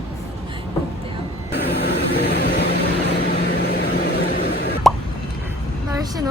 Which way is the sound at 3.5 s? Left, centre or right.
Left.